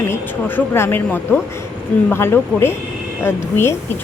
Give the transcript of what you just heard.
আমি 600 গ্রামের মতো ভালো করে ধুয়ে কিছু।